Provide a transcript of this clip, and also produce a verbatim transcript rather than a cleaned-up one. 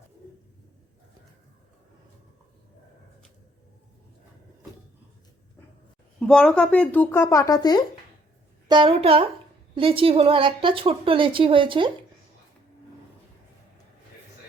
বড় কাপের দু কাপ আটাতে তেরোটা লেচি হলো, আর একটা ছোট্ট লেচি হয়েছে।